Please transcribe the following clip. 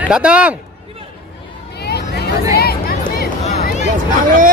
Datang.